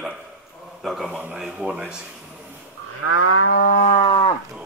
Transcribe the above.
Jakamaan näihin huoneisiin.